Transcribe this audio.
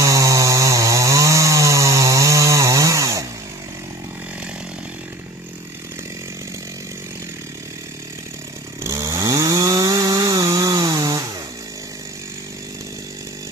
(no speech)